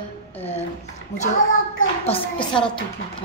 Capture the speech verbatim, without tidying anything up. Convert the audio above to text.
मुझे पसारा।